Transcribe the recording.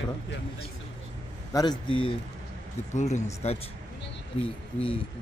That is the buildings that we.